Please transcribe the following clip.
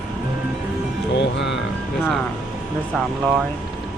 โอ้ห้าได้ ห้า สาม ได้300